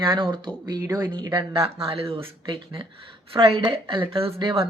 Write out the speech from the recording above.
ഞാൻ ഓർത്തു വീഡിയോ ഇനി ഇടണ്ട 4 ദിവസത്തേക്കിന്. ഫ്രൈഡേ അല്ല തേഴ്സ്ഡേ.